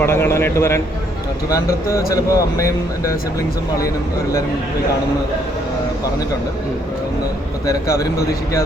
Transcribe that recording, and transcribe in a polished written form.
പടം കാണാനായിട്ട് വരാൻ? ട്രിവാൻഡ്രത്ത് ചിലപ്പോൾ അമ്മയും എന്റെ സിബ്ലിങ്സും അളിയനും അവരെല്ലാവരും പോയി കാണുമെന്ന് പറഞ്ഞിട്ടുണ്ട്. ഒന്ന് ഇപ്പോൾ തിരക്ക് അവരും പ്രതീക്ഷിക്കാതെ.